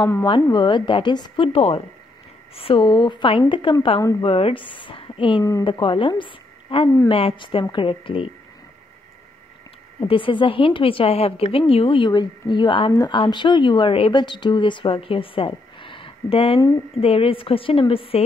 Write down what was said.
One word, that is football. So find the compound words in the columns and match them correctly. This is a hint which I have given you. I'm sure you are able to do this work yourself. Then there is question number 6.